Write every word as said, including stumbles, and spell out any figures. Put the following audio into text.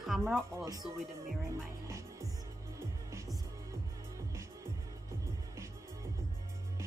Camera also with a mirror in my hands. So.